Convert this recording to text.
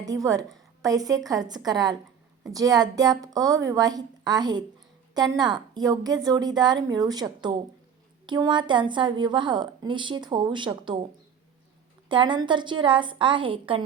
इत्यादीवर पैसे खर्च कराल. जे अद्याप अविवाहित आहेत त्यांना योग्य जोडीदार मिळू शकतो किंवा त्यांचा विवाह निश्चित होऊ शकतो. त्यानंतरची रास आहे कन्या.